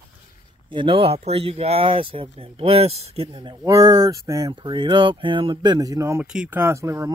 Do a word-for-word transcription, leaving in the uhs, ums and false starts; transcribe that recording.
You know, I pray you guys have been blessed, getting in that word, staying prayed up, handling business. You know, I'm gonna keep constantly reminding.